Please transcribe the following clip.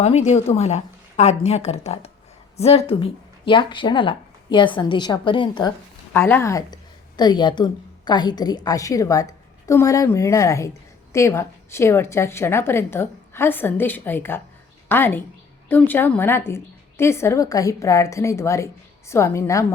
स्वामीदेव तुम्हाला आज्ञा करतात. जर तुम्ही या क्षणाला या संदेशापर्यंत आला आहात तर यातून काहीतरी आशीर्वाद तुम्हाला मिळणार आहेत. तेव्हा शेवटच्या क्षणापर्यंत हा संदेश ऐका आणि तुमच्या मनातील ते सर्व काही प्रार्थनेद्वारे स्वामींना.